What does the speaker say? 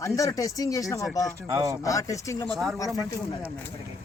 అందరు టెస్టింగ్ చేసినాం అబ్బా. ఆ టెస్టింగ్ లో మాత్రం పర్ఫెక్ట్ ఉన్నది.